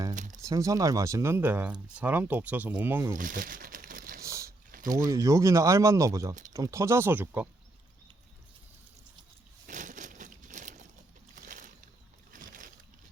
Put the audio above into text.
생선알 맛있는데 사람도 없어서 못 먹는 건데. 여기는 알만 넣어보자. 좀 터져서 줄까?